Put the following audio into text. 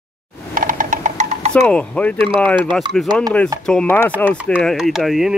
So, heute mal was Besonderes. Thomas aus der italienischen.